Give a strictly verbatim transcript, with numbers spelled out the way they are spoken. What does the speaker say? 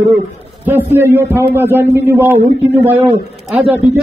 जसले यो ठाउँमा जन्मिनु भयो, हुर्किनु भयो, आज।